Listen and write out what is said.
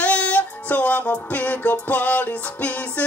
So I'ma pick up all these pieces.